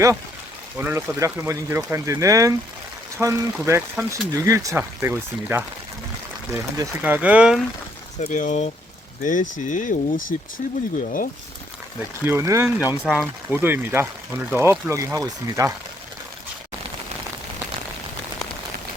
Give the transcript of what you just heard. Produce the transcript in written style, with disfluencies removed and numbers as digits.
오늘로써 미라클 모닝 기록한 지는 1936일차 되고 있습니다. 네, 현재 시각은 새벽 4시 57분이고요. 네, 기온은 영상 5도입니다. 오늘도 플로깅 하고 있습니다.